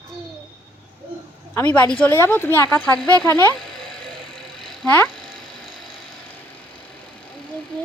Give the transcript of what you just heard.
আমি বাড়ি চলে যাব, তুমি একা থাকবে এখানে? হ্যাঁ।